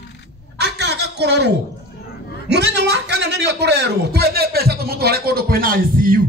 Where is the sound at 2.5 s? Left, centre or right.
Right.